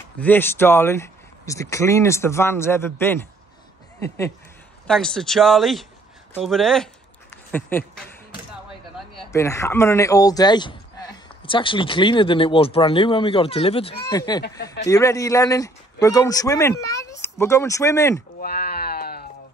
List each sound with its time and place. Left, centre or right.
0.2 s a man's voice: centre
4.8 s speech: centre
9.3 s a man's voice: centre
18.4 s sheep: left